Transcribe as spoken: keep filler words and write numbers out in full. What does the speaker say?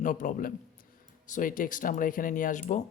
No problem. So এই টেক্সটটা আমরা এখানে নিয়ে আসবো।